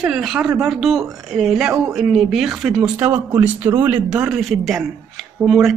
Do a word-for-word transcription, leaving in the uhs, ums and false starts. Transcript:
الحر برضو لقوا ان بيخفض مستوى الكوليسترول الضار في الدم ومركبات.